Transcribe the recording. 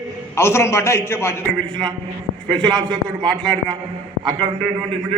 అవసరం పడ్డా ఇచ్చే బాధ్యత. పిలిచిన స్పెషల్ ఆఫీసర్ తోటి మాట్లాడిన, అక్కడ ఉండేటువంటి ఇమీడియట్.